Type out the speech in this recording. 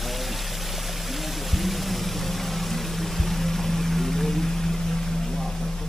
(no speech)